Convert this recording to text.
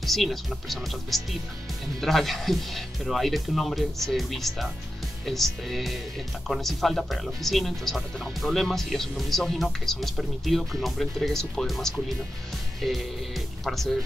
Oficina, es una persona trasvestida en drag, pero hay de que un hombre se vista en tacones y falda para la oficina. Entonces ahora tenemos problemas y eso es lo misógino, que eso no es permitido, que un hombre entregue su poder masculino para ser.